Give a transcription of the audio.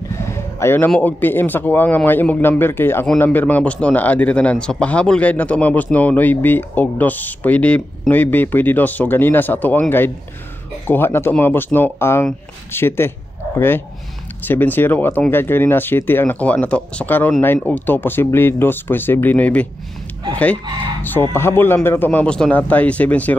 Ayaw na mo og PM sa kuha nga mga imog number kay akong number, mga boss, no, naa diri tanan. So pahabol guide na to, mga boss, no, 9 og 2. Pwede 9, pwede 2. So ganina sa ato ang guide, kuha na to, mga boss, no, ang 7. Okay? 70 atong guide kanina, 7 ang nakuha na to. So karon 9 og 2, posible 2, posible 9. Okay? So pahabol number na to, mga boss, no, natay 70.